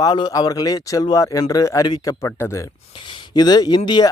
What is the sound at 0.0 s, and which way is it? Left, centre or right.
Speech, centre.